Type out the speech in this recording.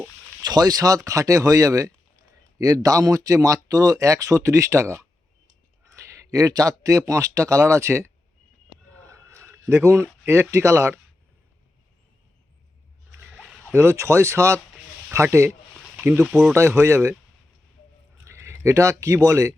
6-7 খাটে হয়ে যাবে। এর দাম হচ্ছে মাত্র 130 টাকা। এর 4 থেকে 5টা কালার আছে। দেখুন, এর একটি কালার, এগুলো 6-7 খাটে কিন্তু পুরোটাই হয়ে যাবে। এটা কি বলে?